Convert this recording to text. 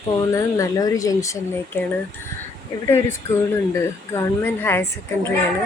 പോകുന്നത് നല്ലൊരു ജംഗ്ഷനിലേക്കാണ്. ഇവിടെ ഒരു സ്കൂളുണ്ട്, ഗവൺമെൻറ് ഹയർ സെക്കൻഡറിയാണ്.